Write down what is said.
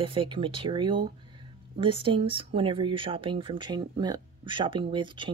Specific material listings whenever you're shopping with.